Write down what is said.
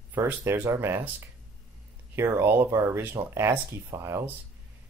First, there's our mask. Here are all of our original ASCII files.